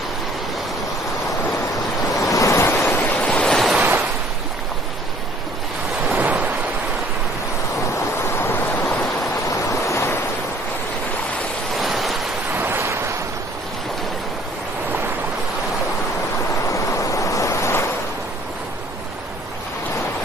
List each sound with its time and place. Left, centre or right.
2.3 s waves: left
2.7 s waves: left
3.2 s waves: centre
3.7 s waves: right
6.0 s waves: right
8.4 s waves: left
9.5 s a sound: left
11.8 s waves: centre
12.5 s waves: right
16.6 s waves: left